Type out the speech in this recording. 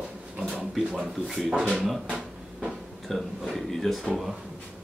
On the armpit, 1, 2, 3, turn, turn. Okay, you just hold.